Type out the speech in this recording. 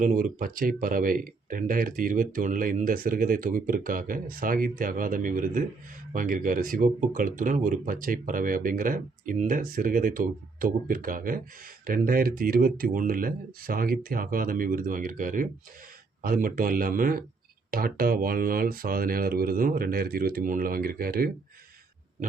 ஒரு பச்சை பறவை 2021 இந்த சிறுகதை தொகுப்பிற்காக சாகித்ய அகாதமி விருது வாங்கியிருக்காரு. சிவப்பு கழுத்துடன் ஒரு பச்சை பறவை அப்படிங்கிற இந்த சிறுகதை தொகுப்பிற்காக 2021 சாகித்ய அகாதமி விருது வாங்கியிருக்காரு. அது மட்டும் இல்லாமல் டாட்டா வாழ்நாள் சாதனையாளர் விருதும் 2023 வாங்கியிருக்காரு.